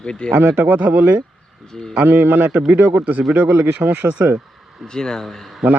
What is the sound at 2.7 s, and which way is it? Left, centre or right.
Speech, right.